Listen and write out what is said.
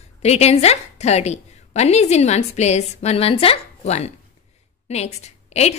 3 tens are 30. 1 is in ones place, 1 ones are 1. Next, 8.